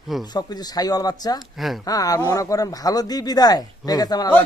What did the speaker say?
সবকিছু সাইওয়াল বাচ্চা। হ্যাঁ, আর মনে করেন ভালো দিয়ে বিদায় ঠিক আছে আমার।